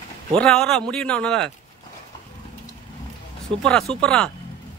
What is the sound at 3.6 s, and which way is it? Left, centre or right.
Speech, centre.